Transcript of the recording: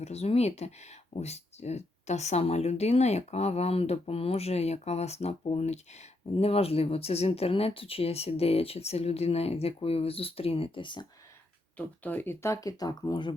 Розумієте? Ось та сама людина, яка вам допоможе, яка вас наповнить. Неважливо, це з інтернету чиясь ідея, чи це людина, з якою ви зустрінетеся. Тобто і так, і так може.